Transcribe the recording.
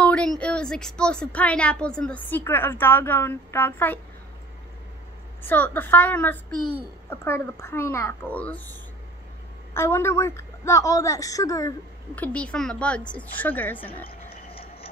It was explosive pineapples and the secret of Doggone Dogfight. So the fire must be a part of the pineapples. I wonder where all that sugar could be from the bugs. It's sugar, isn't it?